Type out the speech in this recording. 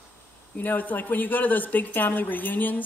You know, it's like when you go to those big family reunions.